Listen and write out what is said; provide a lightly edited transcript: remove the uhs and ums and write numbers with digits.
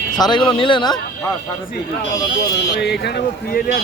Sir এগুলো নিলে না? হ্যাঁ।